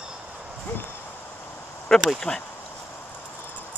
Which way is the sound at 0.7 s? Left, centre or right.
Left.